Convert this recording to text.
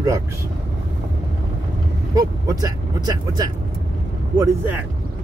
Ducks. Oh, what's that? What's that? What's that? What is that?